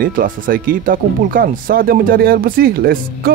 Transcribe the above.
Ini telah selesai kita kumpulkan. Saatnya mencari air bersih. Let's go.